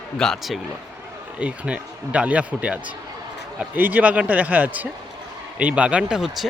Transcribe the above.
গাছ এগুলো, এইখানে ডালিয়া ফুটে আছে। আর এই যে বাগানটা দেখা যাচ্ছে, এই বাগানটা হচ্ছে।